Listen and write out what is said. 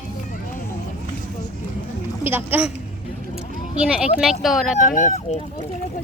Bir dakika. Yine ekmek doğradım. Of of of.